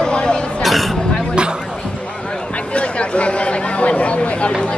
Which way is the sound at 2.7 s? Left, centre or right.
Left.